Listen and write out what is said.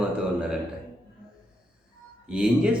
అవుతూ ఉన్నారంట. ఏం చేసి?